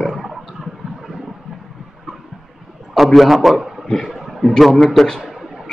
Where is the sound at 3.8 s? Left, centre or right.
Centre.